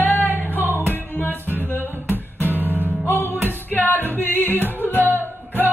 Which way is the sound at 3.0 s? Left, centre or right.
Left.